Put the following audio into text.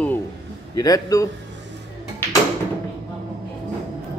Direto do.